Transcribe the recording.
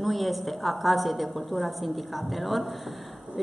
Nu este a Casei de Cultură a Sindicatelor.